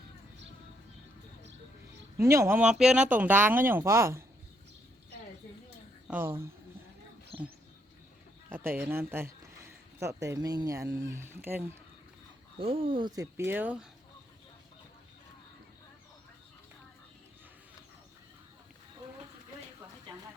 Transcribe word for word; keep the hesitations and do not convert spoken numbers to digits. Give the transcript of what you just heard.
Nhung mà mong biêu nó tổng đang cái nhung phó. Ồ. À tệ nan tay. Sợ tệ mình nhận cái. Ô, chỉ biêu.